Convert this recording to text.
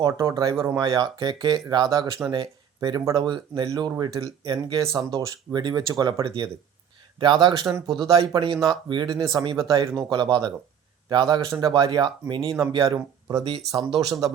Auto ഡ്രൈവറുമായ KK രാധാകൃഷ്ണനെ Perumbadavu Nellore വീട്ടിൽ NK Santhosh വെടിവെച്ച് കൊലപ്പെടുത്തിയത്. രാധാകൃഷ്ണൻ പുതുതായി പണിയുന്ന വീടിന് സമീപത്തായിരുന്നു കൊലപാതകം. രാധാകൃഷ്ണന്റെ ഭാര്യ മിനി നമ്പ്യാരും പ്രതി സന്തോഷും തമ്മിൽ.